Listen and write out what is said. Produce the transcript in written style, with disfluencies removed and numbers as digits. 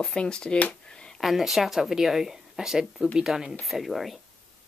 Of things to do, and that shout out video I said will be done in February.